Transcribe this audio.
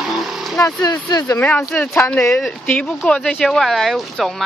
那是怎么样？是蚕雷敌不过这些外来种吗？